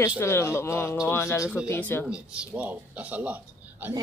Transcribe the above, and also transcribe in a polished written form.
Just a little bit more, go on that little piece. Units. Wow, that's a lot. And